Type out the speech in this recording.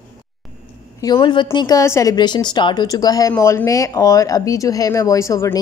यौमुल वतनी का celebration start हो चुका है मॉल में और अभी जो है मैं वॉइस ओवर नहीं।